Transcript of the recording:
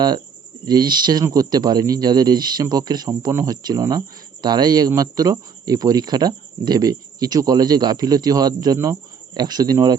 Registration করতে পারেনি, যাদের রেজিস্ট্রেশন পক্ষে সম্পন্ন হচ্ছিল না, তারাই একমাত্র এই পরীক্ষাটা দেবে। কিছু কলেজে গাফিলতি হওয়ার জন্য 100 দিন ওরা।